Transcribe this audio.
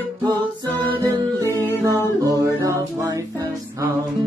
Suddenly the Lord of life has come.